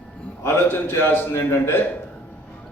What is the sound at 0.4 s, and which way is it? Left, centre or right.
A man's voice, left.